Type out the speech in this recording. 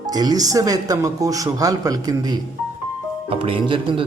ఎలిజబెత్తమ్మకు శుభాలు పలికింది. అప్పుడు ఏం జరిగిందో